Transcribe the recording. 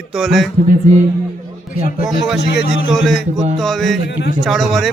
জিততে হলে, বঙ্গবাসীকে জিততে হলে করতে হবে 4 ওভারে।